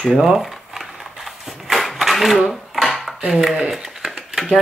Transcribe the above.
Bunu.